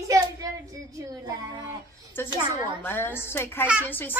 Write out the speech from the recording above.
小手指出来。这就是我们最开心、最。